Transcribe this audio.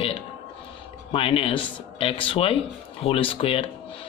Minus xy whole square.